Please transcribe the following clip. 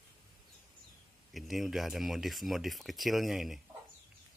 Ini udah ada modif-modif kecilnya ini.